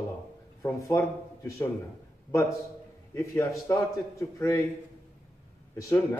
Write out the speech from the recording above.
From fard to sunnah. But if you have started to pray a sunnah,